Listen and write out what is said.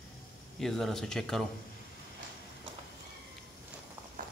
ये ज़रा से चेक करो।